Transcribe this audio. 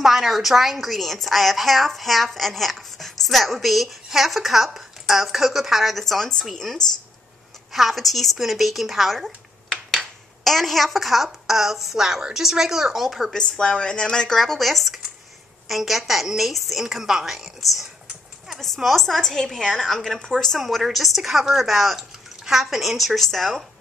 Combine our dry ingredients. I have half, half, and half. So that would be half a cup of cocoa powder that's unsweetened, half a teaspoon of baking powder, and half a cup of flour, just regular all-purpose flour. And then I'm going to grab a whisk and get that nice and combined. I have a small saute pan. I'm going to pour some water just to cover about half an inch or so.